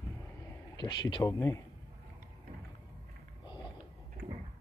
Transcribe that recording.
Guess she told me.